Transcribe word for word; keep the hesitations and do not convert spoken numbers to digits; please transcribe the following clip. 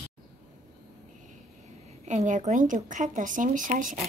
And we are going to cut the same size as